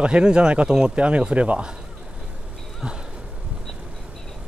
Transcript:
が減るんじゃないかと思って、雨が降れば。